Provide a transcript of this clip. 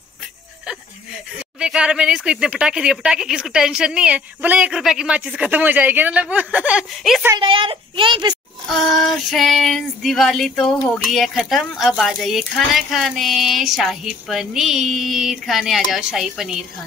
बेकार मैंने इसको इतने पटाखे दिए, पटाखे की इसको टेंशन नहीं है, बोले 1 रुपए की माचिस खत्म हो जाएगी ना। मतलब इस साइड है यार, यहीं पे। और फ्रेंड्स दिवाली तो हो गई है खत्म, अब आ जाइए खाना खाने, शाही पनीर खाने आ जाओ, शाही पनीर खाने।